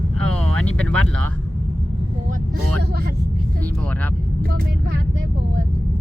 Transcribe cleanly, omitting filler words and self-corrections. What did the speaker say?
อ๋ออันนี้เป็นวัดเหรอ โบสถ์ โบสถ์ วัด มีโบสถ์ครับ บ่เป็นวัดได้โบสถ์